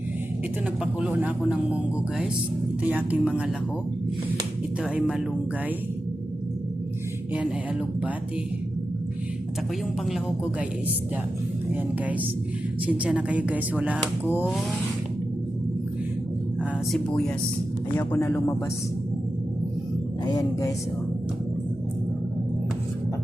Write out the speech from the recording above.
Ito, nagpakulo na ako ng munggo, guys. Ito yung aking mga lahok. Ito ay malunggay. Ayan ay alugbati. At ako yung panglahok ko, guys, ay isda. Ayan, guys. Pasensya na kayo, guys. Wala akong sibuyas. Ayaw ko na lumabas. Ayan, guys. Oh.